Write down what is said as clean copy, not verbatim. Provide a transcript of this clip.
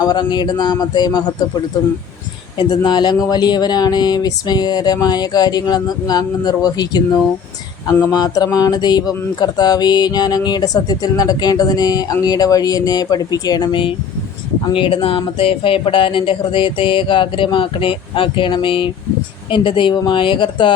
അവർ അങ്ങയുടെ നാമത്തെ മഹത്വപ്പെടുത്തും. എന്തെന്നാൽ അങ്ങ് വലിയവനാണ്, വിസ്മയകരമായ കാര്യങ്ങൾ അങ്ങ് നിർവഹിക്കുന്നു. അങ്ങ് മാത്രമാണ് ദൈവം. കർത്താവേ, ഞാൻ അങ്ങയുടെ സത്യത്തിൽ നടക്കേണ്ടതിന് അങ്ങയുടെ വഴി എന്നെ പഠിപ്പിക്കണമേ. അങ്ങയുടെ നാമത്തെ ഭയപ്പെടാൻ എന്റെ ഹൃദയത്തെ ഏകാഗ്രമാക്കണമേ. എന്റെ ദൈവമായ കർത്താവേ.